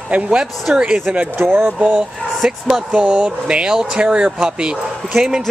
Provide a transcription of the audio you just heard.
And Webster is an adorable 6-month-old male terrier puppy who came into